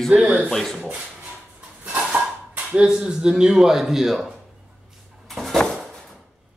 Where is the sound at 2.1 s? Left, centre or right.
Centre.